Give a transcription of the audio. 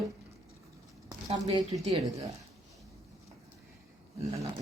കമ്പിയെ ചുറ്റിയെടുക്കുക. രണ്ടെണ്ണം.